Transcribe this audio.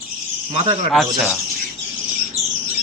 মাথার কালারটা। আচ্ছা।